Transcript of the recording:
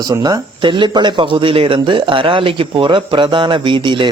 சொன்னா தெல்லிப்பளை பகுதியிலிருந்து அராலிக்கு போற பிரதான வீதியில